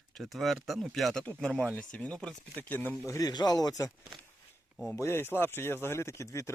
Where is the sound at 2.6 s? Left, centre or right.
Left.